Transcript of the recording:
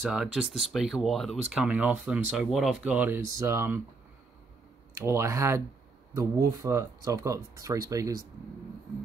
Just the speaker wire that was coming off them. So what I've got is, well, I had the woofer, so I've got three speakers.